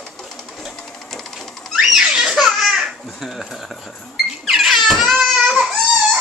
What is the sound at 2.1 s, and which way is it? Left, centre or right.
Baby laughter, centre.